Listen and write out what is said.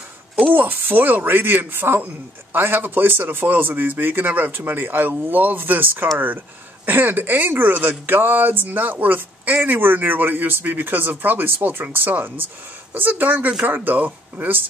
Oh, a foil Radiant Fountain. I have a playset of foils of these, but you can never have too many. I love this card. And Anger of the Gods, not worth anywhere near what it used to be because of probably Sweltering Suns. That's a darn good card, though. Just